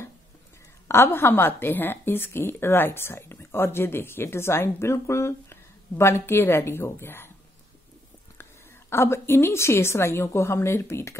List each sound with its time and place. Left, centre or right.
0.8 s a woman's voice: left
8.9 s a woman's voice: left